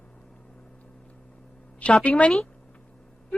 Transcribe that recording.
Shopping money?